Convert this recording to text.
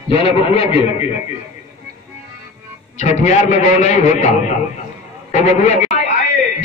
जौन बबुआ के छठियार में गौनाई होता, वो बबुआ के।